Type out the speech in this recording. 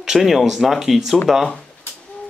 Czynią znaki i cuda.